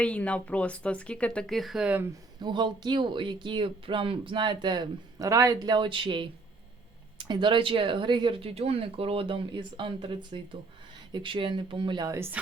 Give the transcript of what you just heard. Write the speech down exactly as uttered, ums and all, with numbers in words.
Країна просто, скільки таких е, уголків, які прям, знаєте, рай для очей. І, до речі, Григір Тютюнник родом із Антрациту, якщо я не помиляюся.